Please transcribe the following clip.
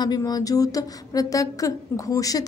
भी मौजूद मृतक घोषित।